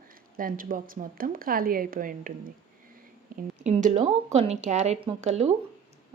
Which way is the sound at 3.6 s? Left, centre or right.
Right.